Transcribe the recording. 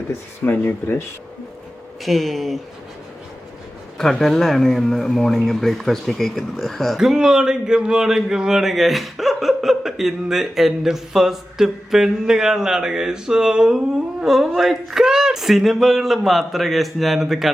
This is my new brush. കടലാണ് എന്ന് morning breakfast കഴിക്കുന്നത്. Good morning, good morning, good morning. ഇന്ന് എന്റെ first പെണ്ണ് കാണലാണ് guys. Oh my God. സിനിമകളിൽ മാത്രമേ ഗൈസ് ഞാനിത്.